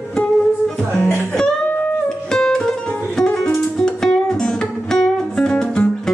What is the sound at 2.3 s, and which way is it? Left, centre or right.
Music, centre.